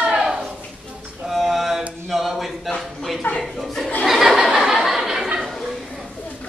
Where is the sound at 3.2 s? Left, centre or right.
Left.